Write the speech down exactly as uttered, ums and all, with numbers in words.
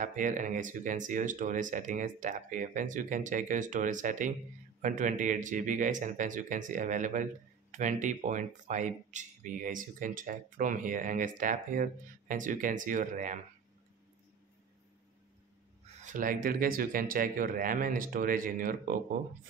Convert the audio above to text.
Tap here and guys, you can see your storage setting as tap here. Friends, you can check your storage setting one twenty-eight G B guys, and friends, you can see available twenty point five G B guys. You can check from here, and guys, tap here and you can see your RAM. So like that guys, you can check your RAM and storage in your Poco.